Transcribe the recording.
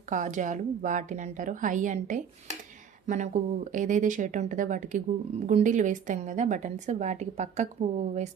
కాజాలు వాటిని అంటారు. హై అంటే మనకు ఏదైతే షర్ట్ ఉంటుందో వాటికి గుండీలు వేస్తాం కదా బటన్స్, వాటికి పక్కకు.